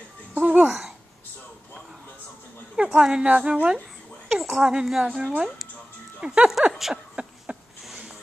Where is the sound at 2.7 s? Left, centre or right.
Centre.